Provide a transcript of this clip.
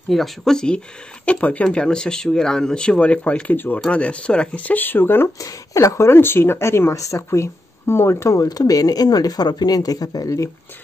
Li lascio così e poi pian piano si asciugheranno, ci vuole qualche giorno adesso, ora che si asciugano, e la coroncina è rimasta qui molto molto bene e non le farò più niente ai capelli.